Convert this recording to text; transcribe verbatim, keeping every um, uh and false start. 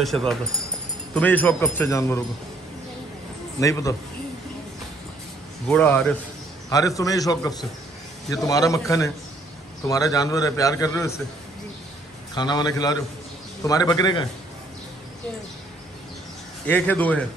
शहजादा, तुम्हें ये शौक कब से जानवरों का? नहीं पता। बूढ़ा हारिस, हारिस तुम्हें ये शौक कब से? ये तुम्हारा मक्खन है, तुम्हारा जानवर है, प्यार कर रहे हो इससे, खाना वाना खिला रहे हो। तुम्हारे बकरे का है? एक है, दो है?